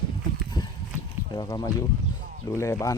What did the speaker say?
เดี๋ยวก็มาอยู่ดูแลบ้าน